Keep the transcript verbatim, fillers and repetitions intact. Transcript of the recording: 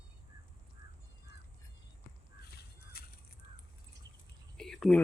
एक मिनिट.